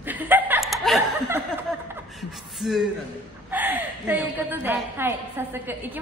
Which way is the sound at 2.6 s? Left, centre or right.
Centre.